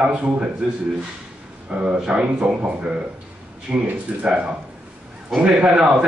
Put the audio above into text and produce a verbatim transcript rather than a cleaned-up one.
当初很支持呃小英总统的青年世代哈，我们可以看到在。